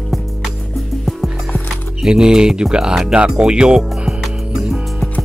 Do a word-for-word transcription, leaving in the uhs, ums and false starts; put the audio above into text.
Ini juga ada koyo.